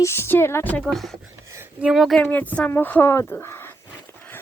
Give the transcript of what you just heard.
Dlaczego nie mogę mieć samochodu?